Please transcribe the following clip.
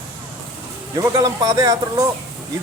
యువగళం పాదయాత్రలో.